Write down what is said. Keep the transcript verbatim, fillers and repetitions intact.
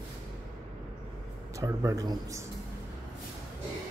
Third bedrooms.